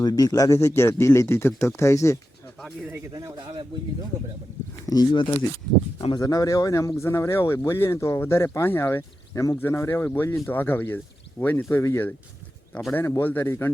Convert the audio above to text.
બીક લાગે છે અત્યારે, દિલેથી ધક ધક થાય છે. ભાગી જાય કે જનાવર આવે, બોલી તો ખબર આપણને. એ વાત સાચી. આમાં જનાવર એવા હોય ને, અમુક જનાવર એવા હોય બોલીએ ને તો વધારે પાસે આવે, ને અમુક જનાવર એવા હોય બોલીએ ને તો આઘા વહી જાય, હોય ને તોય વહી જાય. તો આપણે એને બોલતા રહી.